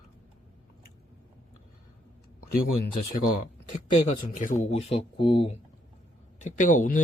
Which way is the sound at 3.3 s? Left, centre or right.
Left.